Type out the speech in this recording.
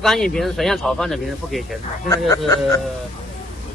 干净，别人随便炒饭的，别人不给钱。现在就是。